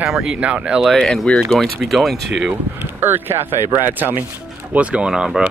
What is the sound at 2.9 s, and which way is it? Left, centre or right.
Speech, right.